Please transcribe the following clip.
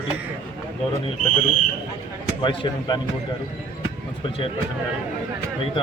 గౌరవనీయులు పెద్దలు, vice chairman planning board గారు, మున్సిపల్ చైర్పర్సన్ గారు, మిగతా.